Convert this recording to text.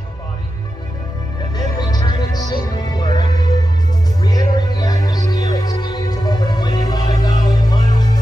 Body, and then return it safely to Earth, re-entering the atmosphere at speeds of over 25,000 miles.